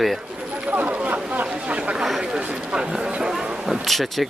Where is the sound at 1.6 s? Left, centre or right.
Right.